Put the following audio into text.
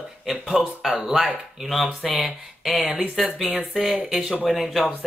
And post a like, you know what I'm saying? And at least that's being said, it's your boy named Jarvis.